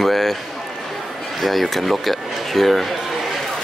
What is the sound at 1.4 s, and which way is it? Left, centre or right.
Speech, centre.